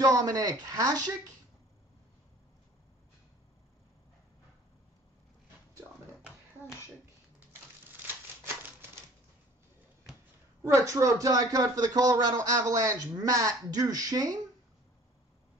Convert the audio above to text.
Dominik Hasek. Dominik Hasek. Retro die cut for the Colorado Avalanche, Matt Duchene.